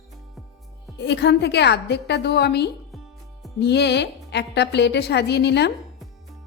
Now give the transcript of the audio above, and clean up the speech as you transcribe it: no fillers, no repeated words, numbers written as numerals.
এখান থেকে অর্ধেকটা ডো আমি নিয়ে একটা প্লেটে সাজিয়ে নিলাম।